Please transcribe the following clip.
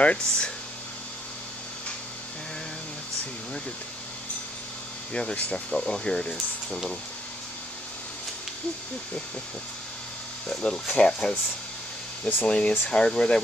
Arts. And let's see, where did the other stuff go? Oh, here it is. The little that little cap has miscellaneous hardware that